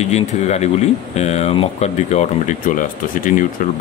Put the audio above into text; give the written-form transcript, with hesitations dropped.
Engine থেকে গাড়িগুলি মক্কার দিকে অটোমেটিক চলে আসতো, সেটি নিউট্রাল।